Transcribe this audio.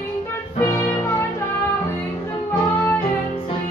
Don't fear, my darling, the lion.